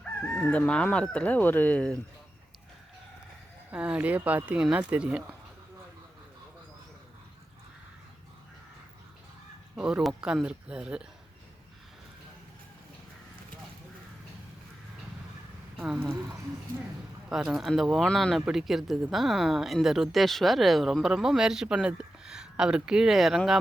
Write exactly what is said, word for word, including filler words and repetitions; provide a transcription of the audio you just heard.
இந்த மாமரத்தில் ஒரு அப்படியே பார்த்தீங்கன்னா தெரியும், ஒரு உக்காந்துருக்கிறாரு. பாருங்கள், அந்த ஓணானை பிடிக்கிறதுக்கு தான் இந்த ருத்தேஸ்வர் ரொம்ப ரொம்ப முயற்சி பண்ணுது. அவர் கீழே இறங்காம.